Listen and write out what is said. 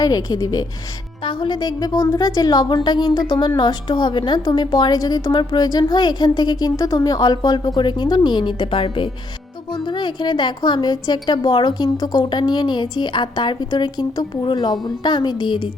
রেখে দিবে। তাহলে দেখবে বন্ধুরা যে লবণটা কিন্তু তোমার নষ্ট হবে না। তুমি পরে যদি তোমার প্রয়োজন হয় এখান থেকে কিন্তু তুমি অল্প অল্প করে কিন্তু নিয়ে নিতে পারবে। তো বন্ধুরা এখানে দেখো আমি হচ্ছে একটা বড় কিন্তু কৌটা নিয়ে নিয়েছি, আর তার ভিতরে কিন্তু পুরো লবণটা আমি দিয়ে দিচ্ছি।